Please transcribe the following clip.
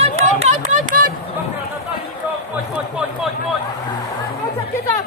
Pojď, pojď, pojď, pojď! Pojď, pojď, pojď, pojď, pojď! Pojď, Markéta!